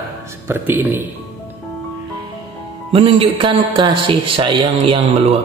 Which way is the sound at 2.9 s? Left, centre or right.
Right.